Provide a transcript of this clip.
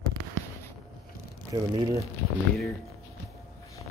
Okay, the meter. Meter.